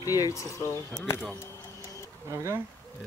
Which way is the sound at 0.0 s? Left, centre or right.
Left.